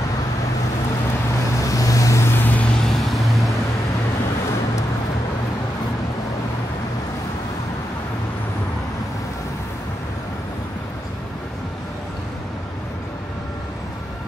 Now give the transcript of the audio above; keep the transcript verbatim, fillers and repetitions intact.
(no speech)